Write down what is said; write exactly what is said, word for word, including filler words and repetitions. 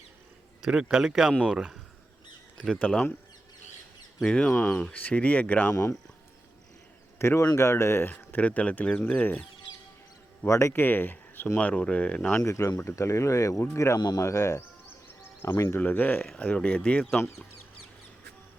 திரு கலிக்காமூர் திருத்தலம் மிகவும் சிறிய கிராமம். திருவெண்காடு திருத்தலத்திலிருந்து வடக்கே சுமார் ஒரு நான்கு கிலோமீட்டர் தொலைவில் உட்கிராமமாக அமைந்துள்ளது. அதனுடைய தீர்த்தம்.